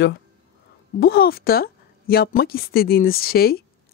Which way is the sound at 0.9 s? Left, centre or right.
Left.